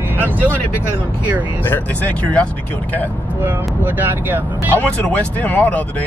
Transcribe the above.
I'm doing it because I'm curious. They said curiosity killed the cat. Well, we'll die together. I went to the West End Mall the other day.